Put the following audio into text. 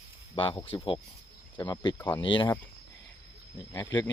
บาร์66จะมาปิดขอนนี้นะครับ นี่ไม้พลึก